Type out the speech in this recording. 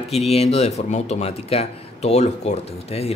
Adquiriendo de forma automática todos los cortes. Ustedes dirán,